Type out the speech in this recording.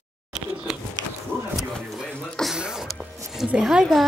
Say hi, guys.